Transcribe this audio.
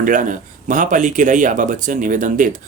मंडळानं महापालिकेलाही याबाबतचं निवेदन देत.